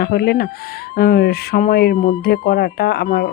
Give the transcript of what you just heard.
হলে না সময়ের মধ্যে করাটা আমার।